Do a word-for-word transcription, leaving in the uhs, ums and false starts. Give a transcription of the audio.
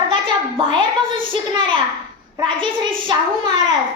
वर्गाच्या बाहेर बसून शिकणाऱ्या राजर्षी शाहू महाराज.